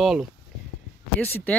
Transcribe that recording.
Esse